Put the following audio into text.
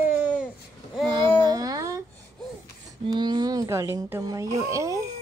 Mama? Galing tumayo eh.